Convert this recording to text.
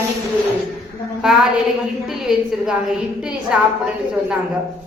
காலையில் இட்லி வச்சுருக்காங்க, இட்லி சாப்பிடுன்னு சொன்னாங்க.